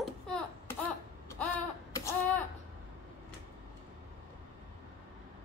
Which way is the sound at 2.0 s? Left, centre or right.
Centre.